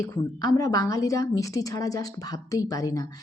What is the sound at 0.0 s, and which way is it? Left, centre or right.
A woman's voice, centre.